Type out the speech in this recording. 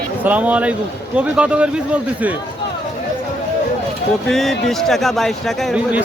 সালামু আলাইকুম। কপি কত করে পিস বলতেছে? কপি 20 টাকা, 22 টাকা এরকম।